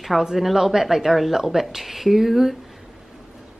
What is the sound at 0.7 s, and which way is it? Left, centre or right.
A woman's voice, centre.